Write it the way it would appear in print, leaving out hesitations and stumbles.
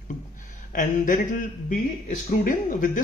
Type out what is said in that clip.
And then it will be screwed in with this.